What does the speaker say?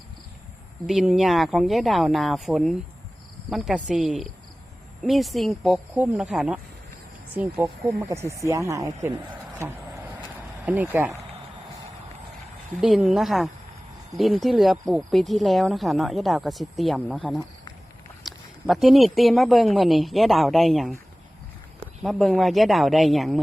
ดินหญ้าของยายดาวหน้าฝน มันก็สิมีสิ่งปกคลุมเนาะค่ะเนาะ สิ่งปกคลุมมันก็สิเสียหายขึ้นค่ะ อันนี้ก็ดินนะคะ ดินที่เหลือปลูกปีที่แล้วนะคะเนาะ ยายดาวก็สิเตรียมเนาะค่ะเนาะ บัดทีนี้ตีมาเบิ่งมื้อนี้ยายดาวได้หยัง มาเบิ่งว่ายายดาวได้หยัง